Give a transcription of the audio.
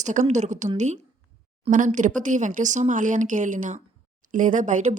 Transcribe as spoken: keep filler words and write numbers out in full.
పుస్తకం దొరుకుతుంది. మనం తిరుపతి వెంకటేశ్వర స్వామి ఆలయానికి వెళ్ళినా లేదా బయట.